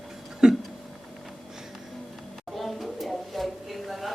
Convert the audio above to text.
Dondum ya, bir.